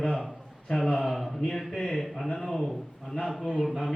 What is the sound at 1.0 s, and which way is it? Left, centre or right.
Speech, centre.